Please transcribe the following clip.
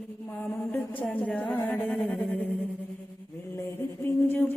മാമുണ്ട് ചാഞ്ചാട്, വെള്ളരി പിഞ്ചു.